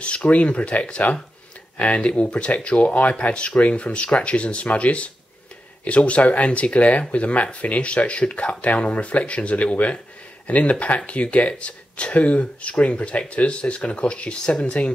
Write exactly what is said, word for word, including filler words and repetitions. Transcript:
Screen protector, and it will protect your iPad screen from scratches and smudges. It's also anti-glare with a matte finish, so it should cut down on reflections a little bit. And in the pack you get two screen protectors. It's gonna cost you seventeen.